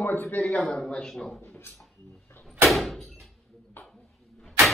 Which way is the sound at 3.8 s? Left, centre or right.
Left.